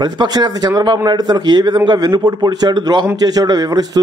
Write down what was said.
ప్రతిపక్ష నేత చంద్రబాబు నాయుడు తనకు ఏ విధంగా వెన్నుపోటు పొడిచాడు, ద్రోహం చేశాడో వివరిస్తూ.